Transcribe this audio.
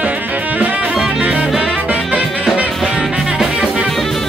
(no speech)